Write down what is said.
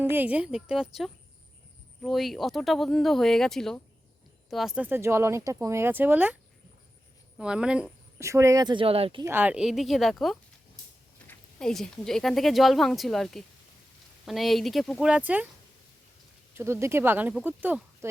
দিয়ে এই যে দেখতে পাচ্ছ, পুরো ওই অতটা পর্যন্ত হয়ে গেছিলো। তো আস্তে আস্তে জল অনেকটা কমে গেছে বলে তোমার মানে সরে গেছে জল আর কি। আর এইদিকে দেখো, এই যে এখান থেকে জল ভাঙছিল আর কি, মানে এইদিকে পুকুর আছে, চতুর্দিকে বাগানে পুকুর তো। তো।